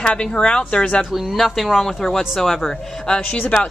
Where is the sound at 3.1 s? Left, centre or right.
Left.